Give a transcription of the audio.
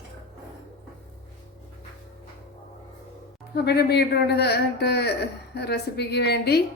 അപ്പോൾ ബീട്രൂട്ട് റെസിപ്പിക്ക് വേണ്ടി.